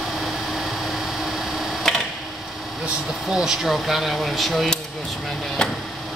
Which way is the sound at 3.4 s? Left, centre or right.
Centre.